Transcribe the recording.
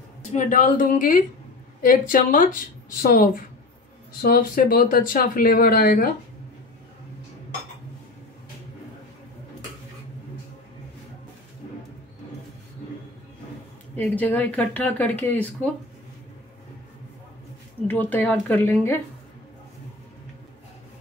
इसमें डाल दूंगी 1 चम्मच सौंफ। सौंफ से बहुत अच्छा फ्लेवर आएगा। एक जगह इकट्ठा करके इसको डो तैयार कर लेंगे।